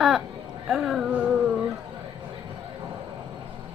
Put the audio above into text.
Uh-oh.